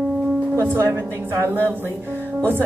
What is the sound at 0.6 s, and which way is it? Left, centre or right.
Speech, right.